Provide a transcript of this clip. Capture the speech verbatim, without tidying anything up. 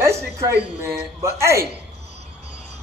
That shit crazy, man. But hey.